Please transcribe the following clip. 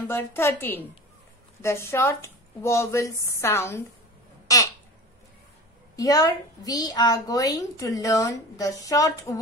Number 13. The short vowel sound A. Here we are going to learn the short